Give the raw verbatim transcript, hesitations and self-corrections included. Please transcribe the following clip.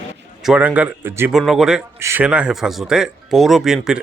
চুয়াডাঙ্গার জীবননগরে সেনা হেফাজতে পৌর বিএনপির।